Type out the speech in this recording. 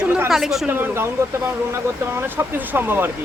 সুন্দর কালেকশনগুলো। গাউন করতে পারেন, রুনা করতে পারেন, মানে সবকিছু সম্ভব আর কি।